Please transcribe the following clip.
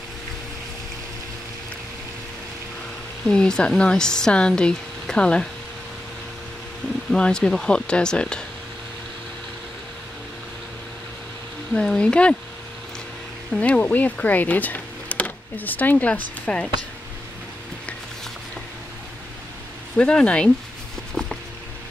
We use that nice sandy colour. It reminds me of a hot desert. There we go. And there what we have created is a stained glass effect with our name.